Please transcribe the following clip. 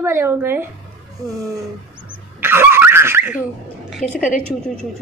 बड़े हो गए। कैसे करे चू चू चू चू।